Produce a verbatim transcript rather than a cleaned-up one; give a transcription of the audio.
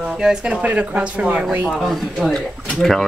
Yeah, I was gonna put it across from your weight. Counter.